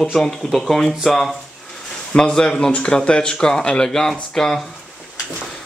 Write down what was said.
Początku do końca. Na zewnątrz krateczka elegancka.